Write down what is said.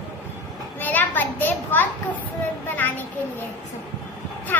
मेरा बर्थडे बहुत खूबसूरत बनाने के लिए।